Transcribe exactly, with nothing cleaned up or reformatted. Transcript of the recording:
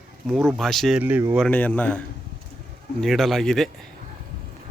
ಮೂರು ಭಾಷೆಯಲ್ಲಿ ವಿವರಣೆಯನ್ನು ನೀಡಲಾಗಿದೆ.